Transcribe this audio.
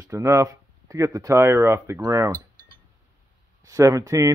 Just enough to get the tire off the ground. 17.